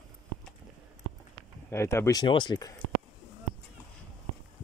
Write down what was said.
Это обычный ослик.